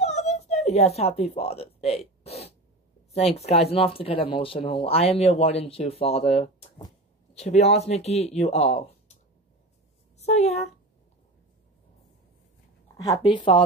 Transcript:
Father's Day! Yes, happy Father's Day. Thanks, guys. Not to get emotional. I am your one and true father. To be honest, Mickey, you are. So, yeah. Happy Father's